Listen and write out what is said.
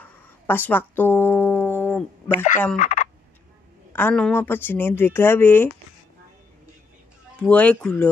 Pas waktu Mbah Kem anu apa jenenge duwe gawe buahe gula.